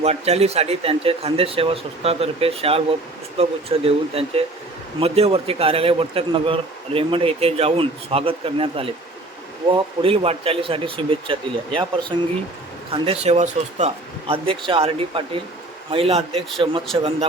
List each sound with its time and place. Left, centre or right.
0.0 s a man's voice: right